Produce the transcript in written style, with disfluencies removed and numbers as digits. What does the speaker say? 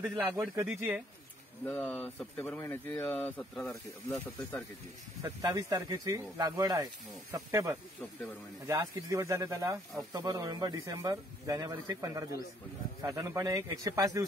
त्याची लागवड कधीची आहे? आपलं सप्टेंबर महिन्याची 17 तारखे, आपलं 27 तारखेची. 27 तारखेची लागवड आहे. हो. सप्टेंबर. सप्टेंबर महिन्याची. म्हणजे आज किती दिवस झाले त्याला? October, November, December, जानेवारीचे एक 15 दिवस, साधारणपणे एक 105 दिवस.